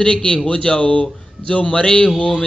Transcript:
के हो जाओ, जो मरे हुओं में।